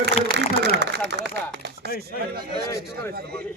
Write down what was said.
36,000.